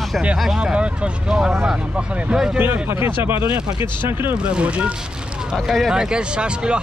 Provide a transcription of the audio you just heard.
Деҳқонон барои тоҷикҳо овардагиам, бихӯред. Як пакет ча бардор, як пакет чанд кило мебурад, боҷи? Пакет 6 кило.